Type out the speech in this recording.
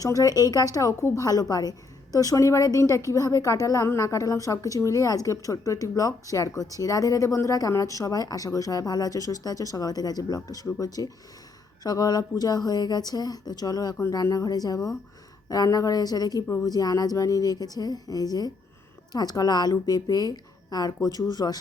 সংসারে এই কাজটা ও খুব ভালো পারে। তো শনিবারের দিনটা কীভাবে কাটালাম না কাটালাম সব কিছু মিলিয়ে আজকে ছোট্ট একটি ব্লগ শেয়ার করছি। রাধে রাধে বন্ধুরা, কেমন আছো সবাই? আশা করি সবাই ভালো আছো, সুস্থ আছো। সকাল থেকে আজকে ব্লগটা শুরু করছি। সকালবেলা পূজা হয়ে গেছে, তো চলো এখন রান্নাঘরে যাব। রান্নাঘরে এসে দেখি প্রভুজি আনাজ বানিয়ে রেখেছে, এই যে কাঁচকলা, আলু, পেঁপে আর কচুর রস।